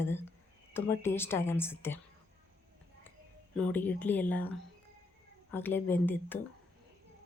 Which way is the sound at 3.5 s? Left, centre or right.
Centre.